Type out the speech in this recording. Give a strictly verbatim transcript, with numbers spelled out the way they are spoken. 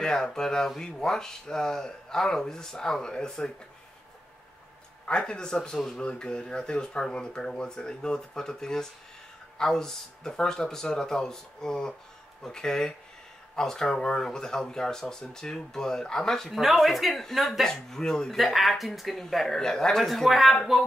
Yeah, but uh, we watched, uh, I don't know, we just, I don't know, it's like, I think this episode was really good, and I think it was probably one of the better ones. And you know what the fucked up thing is? I was, the first episode I thought was, uh, okay. I was kind of wondering what the hell we got ourselves into, but I'm actually No, it's getting, no, the, it's really good. The acting's getting better. Yeah, the acting's getting what, what better. What